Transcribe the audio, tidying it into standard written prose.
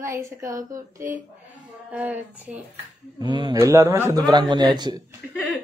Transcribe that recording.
ஐசக்காவை கூப்பிட்டு வச்சேன். எல்லாருமே சேர்ந்து பிராங்க் பண்ணியாச்சு.